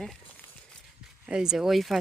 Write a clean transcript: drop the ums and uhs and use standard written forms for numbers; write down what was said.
এই যে ওই।